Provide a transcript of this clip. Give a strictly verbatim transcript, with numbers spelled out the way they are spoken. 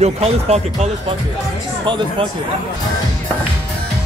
Yo, call this pocket, call this pocket. Call this pocket.